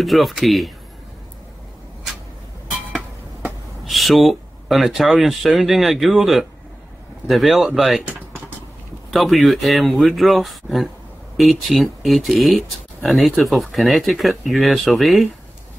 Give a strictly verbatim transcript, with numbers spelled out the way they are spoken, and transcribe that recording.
Woodruff key. So, an Italian sounding, I googled it. Developed by W M Woodruff in eighteen eighty-eight, a native of Connecticut, U S of A.